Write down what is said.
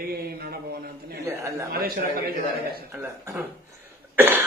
ನಾಡಭವನ ಅಂತಾನೆ ಇಲ್ಲ, ಅಲ್ಲ. ಮಹದೇಶ್ವರ ಕಾಲೇಜ್. ಅಲ್ಲ.